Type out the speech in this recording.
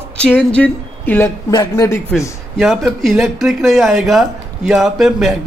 Change in magnetic field. यहाँ पे electric नहीं आएगा, यहाँ पे।